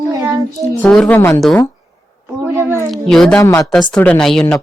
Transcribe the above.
పూర్వమందు యూదా మతస్థుడనయ్యున్న.